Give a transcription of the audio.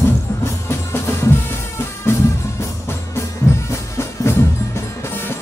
(no speech)